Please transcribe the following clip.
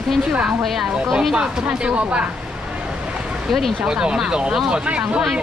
天去玩回来，我隔天就不太舒服啊，有点小感冒，然后赶快。